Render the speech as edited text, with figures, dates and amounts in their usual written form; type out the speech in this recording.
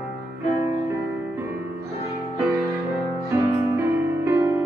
(no speech)